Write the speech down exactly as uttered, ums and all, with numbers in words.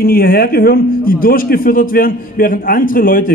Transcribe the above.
Die hierher gehören, die durchgefüttert werden, während andere Leute